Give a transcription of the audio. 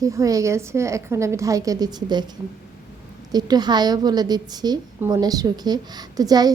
হয়ে গেছে, এখন আমি ঢাইকে দিচ্ছি, দেখেন একটু হাইও বলে দিচ্ছি মনের সুখে। তো যাই।